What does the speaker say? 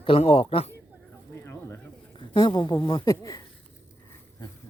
กำลังออกเนาะ ไม่เอาเหรอครับ เออ ผม